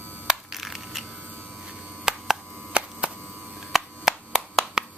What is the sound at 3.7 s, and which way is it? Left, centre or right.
Clapping, centre.